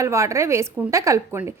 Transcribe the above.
వాటరే వేసుకుంటా కలుపుకోండి.